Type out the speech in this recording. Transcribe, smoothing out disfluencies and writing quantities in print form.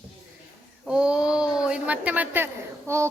ಓ, ಇದು ಮತ್ತೆ ಮತ್ತೆ. ಓ.